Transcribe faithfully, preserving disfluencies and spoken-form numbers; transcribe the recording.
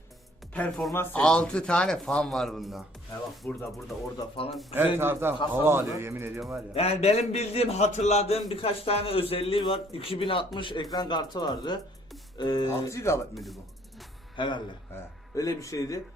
Performans serisi. altı tane fan var bunda. Ha bak burada burada orada falan. Güzel bir Her taraftan hava alıyor, kasamız var. yemin ediyorum var ya. Yani benim bildiğim, hatırladığım birkaç tane özelliği var. iki bin altmış ekran kartı vardı. Ee, altı gigabayt mıydı bu? Herhalde. He. Öyle bir şeydi.